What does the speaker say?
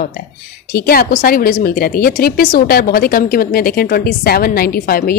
होता है, ठीक है। आपको सारी वीडियोस मिलती रहती है। ये 3 पीस सूट है, बहुत ही कम कीमत में, देखें 2795 में।